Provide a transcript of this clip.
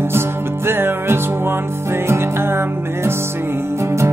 But there is one thing I'm missing.